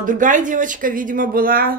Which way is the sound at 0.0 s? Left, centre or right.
Right.